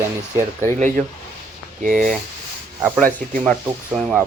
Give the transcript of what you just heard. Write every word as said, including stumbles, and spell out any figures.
એની share કરી લેજો કે આપણા સિટીમાં ટૂંક સમયમાં.